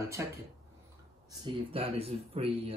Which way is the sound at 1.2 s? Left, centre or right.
Centre.